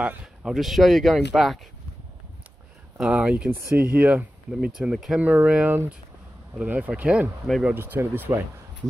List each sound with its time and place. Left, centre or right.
0.5 s speech: centre
3.0 s speech: centre
4.5 s speech: centre
5.2 s speech: right
7.7 s speech: right